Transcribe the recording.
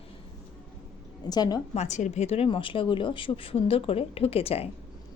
যেন মাছের ভেতরে মশলাগুলো খুব সুন্দর করে ঢুকে যায়।